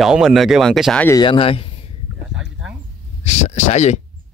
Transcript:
Chỗ mình kêu bằng cái xã gì vậy anh hai? Dạ, xã Duy Thắng. Xã gì?